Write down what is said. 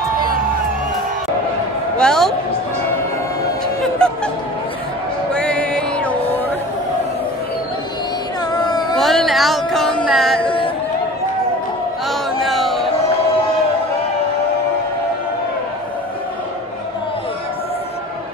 Well, wait or what an outcome that. Oh no.